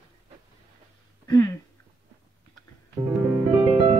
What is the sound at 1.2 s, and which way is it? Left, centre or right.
Speech, centre.